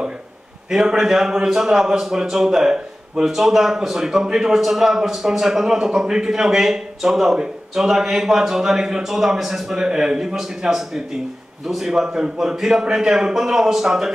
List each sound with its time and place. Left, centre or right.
0.7 s a man's voice: centre